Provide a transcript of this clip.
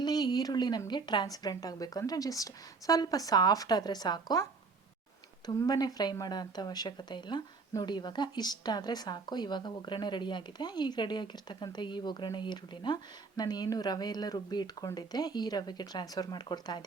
ಇಲ್ಲಿ ಈರುಳ್ಳಿ ನಮಗೆ ಟ್ರಾನ್ಸ್ಪರೆಂಟ್ ಆಗಬೇಕು ಅಂದರೆ ಜಸ್ಟ್ ಸ್ವಲ್ಪ ಸಾಫ್ಟ್ ಆದರೆ ಸಾಕು, ತುಂಬಾ ಫ್ರೈ ಮಾಡೋ ಅಂಥ ಅವಶ್ಯಕತೆ ಇಲ್ಲ. ನೋಡಿ, ಇವಾಗ ಇಷ್ಟಾದರೆ ಸಾಕು. ಇವಾಗ ಒಗ್ಗರಣೆ ರೆಡಿಯಾಗಿದೆ. ಈಗ ರೆಡಿಯಾಗಿರ್ತಕ್ಕಂಥ ಈ ಒಗ್ಗರಣೆ ಈರುಳ್ಳಿನ ನಾನು ಏನು ರವೆ ಎಲ್ಲ ರುಬ್ಬಿ ಇಟ್ಕೊಂಡಿದ್ದೆ, ಈ ರವೆಗೆ ಟ್ರಾನ್ಸ್ಫರ್ ಮಾಡ್ಕೊಳ್ತಾ ಇದ್ದೀನಿ.